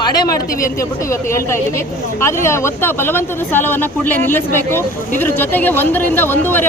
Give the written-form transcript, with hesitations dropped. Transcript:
ಮಾಡೇ ಮಾಡ್ತೀವಿ ಅಂತ ಹೇಳ್ಬಿಟ್ಟು ಇವತ್ತು ಹೇಳ್ತಾ ಇದ್ದೀವಿ. ಆದರೆ ಬಲವಂತದ ಸಾಲವನ್ನು ಕೂಡಲೇ ನಿಲ್ಲಿಸಬೇಕು. ಇದ್ರ ಜೊತೆಗೆ 1ರಿಂದ 1.5.